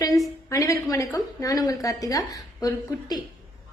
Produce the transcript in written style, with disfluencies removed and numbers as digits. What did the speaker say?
Friends, அனைவருக்கும் வணக்கம். நான் உங்கள் கார்த்திகா. ஒரு குட்டி